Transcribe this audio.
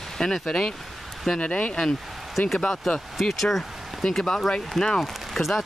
And if it ain't, then it ain't. And think about the future. Think about right now, because that's